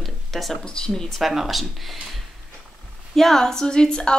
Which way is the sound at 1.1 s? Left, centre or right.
Centre.